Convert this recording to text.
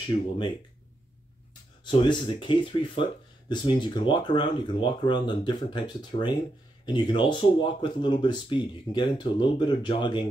Shoe will make. So this is a K3 foot. This means you can walk around, you can walk around on different types of terrain, and you can also walk with a little bit of speed. You can get into a little bit of jogging.